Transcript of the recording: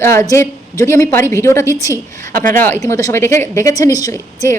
যে যদি আমি পারি ভিডিওটা দিচ্ছি, আপনারা ইতিমধ্যে সবাই দেখেছেন নিশ্চয়ই যে।